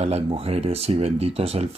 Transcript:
Las mujeres y bendito es el